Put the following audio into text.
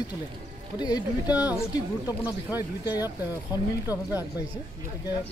তোলে। গতিকে এই দুয়োটা অতি গুৰুত্বপূৰ্ণ বিষয়, দুয়োটা ইয়াত সন্মিলিতভাৱে আগবাঢ়িছে। গতিকে।